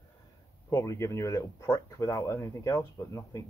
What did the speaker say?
Probably giving you a little prick without anything else, but nothing